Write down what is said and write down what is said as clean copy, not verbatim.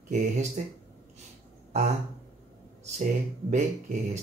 Que es este, A, C, B, que es